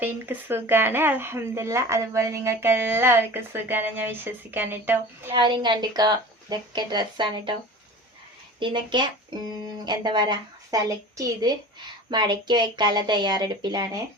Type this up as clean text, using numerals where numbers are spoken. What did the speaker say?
എനിക്ക് സുഖമാണ് അൽഹംദുലില്ലാ. അതുപോലെ നിങ്ങൾക്ക് എല്ലാവർക്കും സുഖമാണ് ഞാൻ വിശ്വസിക്കാൻ കേട്ടോ. എല്ലാവരും കണ്ടിക്കോ, ഇതൊക്കെ ഡ്രസ്സാണ് കേട്ടോ. ഇതിനൊക്കെ എന്താ പറയുക, സെലക്ട് ചെയ്ത് മടക്കി വെക്കാനുള്ള തയ്യാറെടുപ്പിലാണ്.